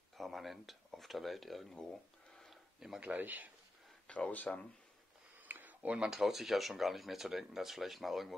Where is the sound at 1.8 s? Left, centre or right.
Centre.